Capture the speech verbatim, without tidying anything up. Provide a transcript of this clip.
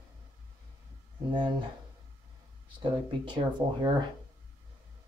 And then just gotta be careful here.